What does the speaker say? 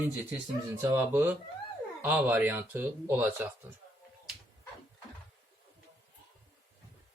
Birinci testimizin cavabı A variantı olacaqdır.